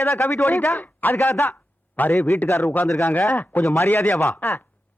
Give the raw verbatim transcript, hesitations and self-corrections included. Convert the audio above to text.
ஏதாவது கவிட்டு ஓடிட்டா அதுக்காக தான். பாரு, வீட்டுக்காரர் உட்கார்ந்திருக்காங்க, கொஞ்சம் மரியாதையா வா. ஆ.